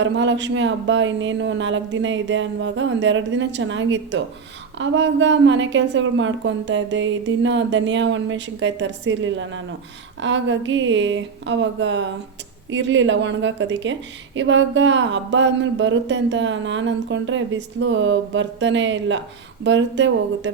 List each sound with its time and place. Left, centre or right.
0.0 s a woman's voice: right